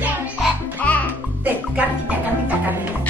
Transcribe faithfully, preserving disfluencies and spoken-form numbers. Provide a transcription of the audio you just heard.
Ten, cartita, cartita, cartita.